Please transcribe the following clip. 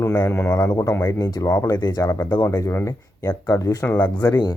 ఉన్నాయని మనం అలా అనుకుంటాం బయట నుంచి, లోపలైతే చాలా పెద్దగా ఉంటాయి చూడండి. ఎక్కడ చూసినా లగ్జరీ.